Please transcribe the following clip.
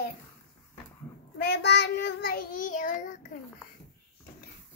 Bye bye.